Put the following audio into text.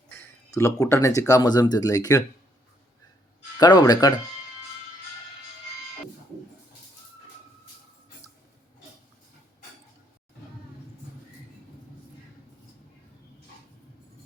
तुला कुटाण्याची कामं जमतेत लय. खेळ, काढ बाबड्या, काढ.